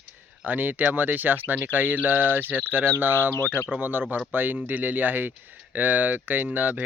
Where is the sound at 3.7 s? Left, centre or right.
Right.